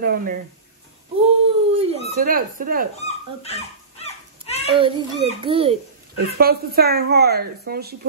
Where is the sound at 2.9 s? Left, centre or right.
Centre.